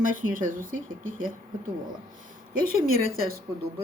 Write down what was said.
Смачніша з усіх, яких я готувала. Якщо мій рецепт сподобався,